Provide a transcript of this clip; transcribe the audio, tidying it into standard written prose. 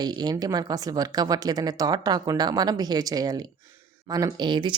ఏంటి మనకు అసలు వర్క్ అవ్వట్లేదనే థాట్ రాకుండా మనం బిహేవ్ చేయాలి. మనం ఏది.